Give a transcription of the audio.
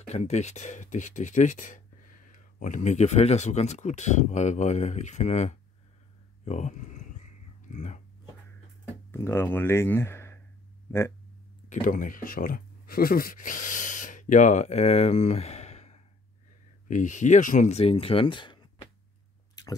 Kann dicht, dicht, dicht, dicht. Und mir gefällt das so ganz gut, weil ich finde, ja, na, bin gerade am Überlegen. Ne, geht doch nicht, schade. Ja, wie ihr hier schon sehen könnt,